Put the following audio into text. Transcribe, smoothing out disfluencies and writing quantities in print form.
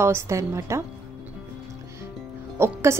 వస్తాయి అన్నమాట. ఒక్కసారి.